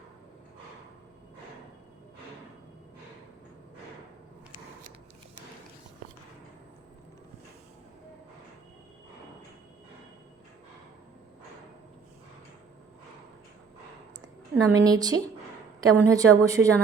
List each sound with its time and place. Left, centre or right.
14.6 s a woman's voice: centre